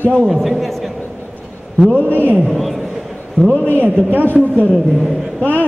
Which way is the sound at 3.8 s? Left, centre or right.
Right.